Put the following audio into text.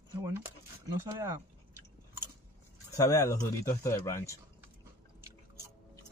Está bueno. No sabe a... Sabe a los Doritos esto de ranch.